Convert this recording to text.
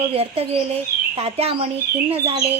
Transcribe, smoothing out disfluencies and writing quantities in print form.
व्यर्थ गेले. तात्या म्हणी खिन्न झाले.